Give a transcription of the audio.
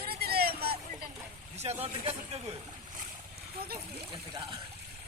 দিশা তোর দিকে সত্যি কই।